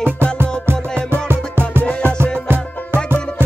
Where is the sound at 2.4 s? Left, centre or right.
Right.